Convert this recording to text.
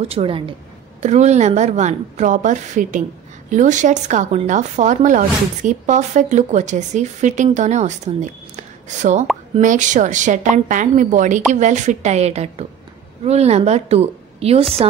చూడండి. Rule number 1, proper fitting. Loose shirts కాకుండా formal అవుట్ఫిట్స్కి perfect look వచ్చేసి ఫిట్టింగ్తోనే వస్తుంది. So make sure shirt and pant మీ బాడీకి వెల్ ఫిట్ అయ్యేటట్టు. Rule number 2, use some.